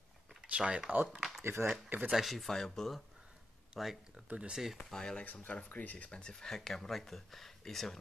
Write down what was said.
Try it out if it's actually viable. Like, don't just say buy like some kind of crazy expensive hack camera like the A7.